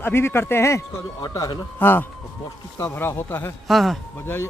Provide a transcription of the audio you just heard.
अभी भी करते हैं। इसका जो आटा है ना, हाँ, वो पौष्टिकता भरा होता है। हाँ हाँ। बजाय।